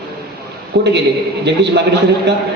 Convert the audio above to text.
कुठे गेले जगदीश माकडे सर आहेत का?